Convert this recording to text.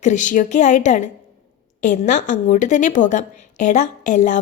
കൃഷിയൊക്കെ ആയിട്ടാണ്. എന്നാ അങ്ങോട്ട് തന്നെ പോകാം. എടാ, എല്ലാ.